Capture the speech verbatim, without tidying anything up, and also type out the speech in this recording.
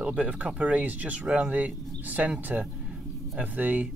Little bit of CopperEase just round the centre of the